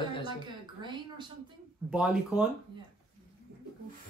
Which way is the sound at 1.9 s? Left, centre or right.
Centre.